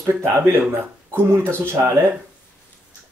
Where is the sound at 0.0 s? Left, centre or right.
Right.